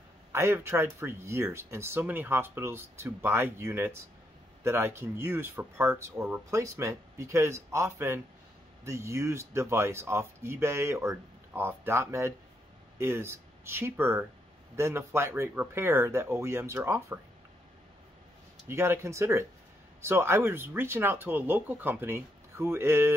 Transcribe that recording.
I have tried for years in so many hospitals to buy units that I can use for parts or replacement, because often the used device off eBay or off DotMed is cheaper than the flat rate repair that OEMs are offering. You got to consider it. So I was reaching out to a local company who